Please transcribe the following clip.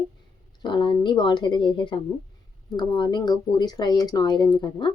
So అలా అన్ని balls అయితే చేసేసాము. ఇంకా మార్నింగ్ పూరీస్ ఫ్రై చేసిన ఆయిల్ ఉంది కదా.